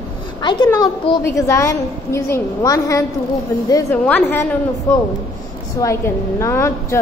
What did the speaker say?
I cannot pull because I am using one hand to open this and one hand on the phone, so I cannot.